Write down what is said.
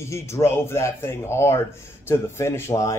He drove that thing hard to the finish line.